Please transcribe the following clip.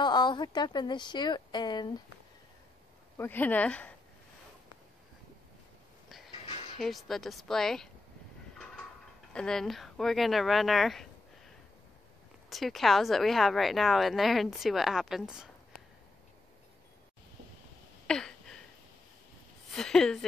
All hooked up in the chute, and we're gonna, here's the display, and then we're gonna run our two cows that we have right now in there and see what happens.